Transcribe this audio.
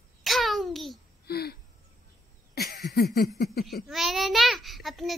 खाऊंगी। मैंने ना अपने।